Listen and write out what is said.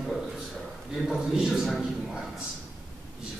ワットですから、原発23基分もあります。